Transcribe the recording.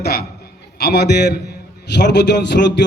আমাদের সর্বজন শ্রদ্ধেয়।